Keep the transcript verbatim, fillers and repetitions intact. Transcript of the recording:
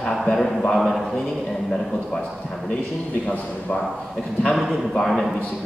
Have better environmental cleaning and medical device contamination because a contaminated environment leads to